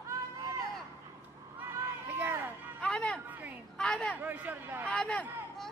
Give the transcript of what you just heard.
Pick your head up. I'm in. Scream. I'm in. Roll your shoulders back. I'm in.